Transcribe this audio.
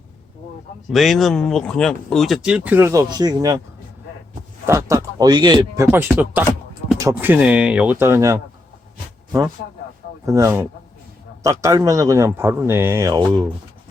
메인은 뭐 그냥 의자 뛸 필요도 없이 그냥 딱딱, 이게 180도 딱 접히네. 여기다 그냥, 그냥 딱 깔면은 그냥 바로네. 어휴.